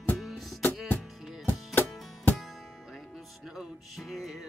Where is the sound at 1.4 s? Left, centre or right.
Left.